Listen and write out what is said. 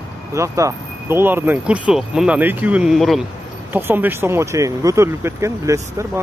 Бул жакта доллардын курсу мындан 2 күн мурун 95 сомго чейин көтөрүлүп кеткен, билесиздер.